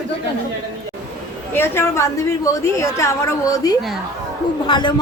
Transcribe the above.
এ হচ্ছে আমার বান্ধবীর বৌদি, এ হচ্ছে আমারও বৌদি। খুব ভালো।